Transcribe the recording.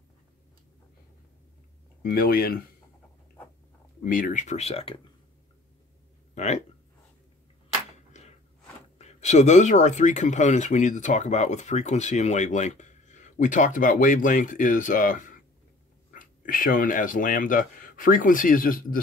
Million meters per second. All right. So those are our three components we need to talk about with frequency and wavelength. We talked about wavelength is shown as lambda. Frequency is just